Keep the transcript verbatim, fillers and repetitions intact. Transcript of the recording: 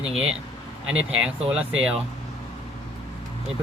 อย่างนี้ อันนี้แผงโซลาร์เซลล์